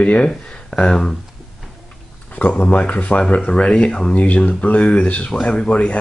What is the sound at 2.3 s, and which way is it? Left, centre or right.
Speech, left.